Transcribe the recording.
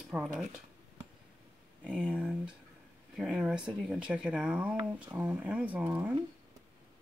Product. And if you're interested, you can check it out on Amazon.